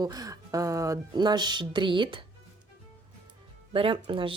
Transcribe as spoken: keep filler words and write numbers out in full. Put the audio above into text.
Е, наш дріт. Беремо наш.